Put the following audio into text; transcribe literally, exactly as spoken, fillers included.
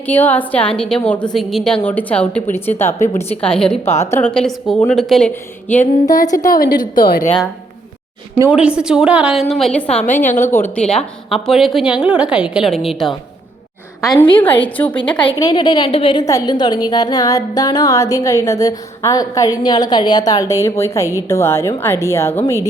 യോ ആ സ്റ്റാൻഡിന്റെ മുകൾക്ക് സിങ്കിന്റെ അങ്ങോട്ട് ചവിട്ടി പിടിച്ച് തപ്പി പിടിച്ച് കയറി പാത്രം എടുക്കൽ, സ്പൂൺ എടുക്കൽ, എന്താ വെച്ചിട്ടാ അവന്റെ ഒരു ത്വര. നൂഡിൽസ് ചൂടാറാനൊന്നും വലിയ സമയം ഞങ്ങൾ കൊടുത്തില്ല. അപ്പോഴേക്കും ഞങ്ങളിവിടെ കഴിക്കൽ തുടങ്ങി കേട്ടോ. അൻവിയും കഴിച്ചു. പിന്നെ കഴിക്കണതിന്റെ ഇടയിൽ രണ്ടുപേരും തല്ലും തുടങ്ങി. കാരണം ആർതാണോ ആദ്യം കഴിയണത് ആ കഴിഞ്ഞ ആൾ കഴിയാത്ത ആളുടെ കയ്യിൽ പോയി കൈയിട്ട് വാരും, അടിയാകും, ഇടി.